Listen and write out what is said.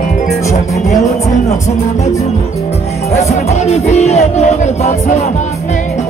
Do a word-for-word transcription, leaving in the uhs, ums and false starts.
Kyerɛ me nea wotie na ɔkyena mɛto. Ɛsɛ mekɔ ne fie no mepatɔ.